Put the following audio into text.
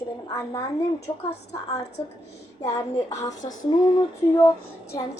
Benim anneannem çok hasta artık, yani hafızasını unutuyor. Kendi